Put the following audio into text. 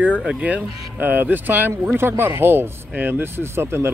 Here again. This time we're going to talk about hulls, and this is something that